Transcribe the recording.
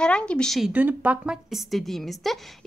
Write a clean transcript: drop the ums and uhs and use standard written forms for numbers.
Herhangi bir şeyi dönüp bakmak istediğimizde.